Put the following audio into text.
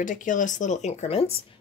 Ridiculous little increments.